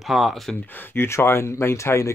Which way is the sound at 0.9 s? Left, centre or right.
Left.